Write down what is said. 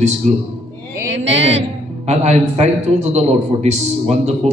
This group. Amen. And I'm thankful to the Lord for this wonderful